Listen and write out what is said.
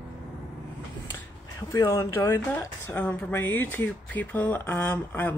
I hope you all enjoyed that. For my YouTube people, I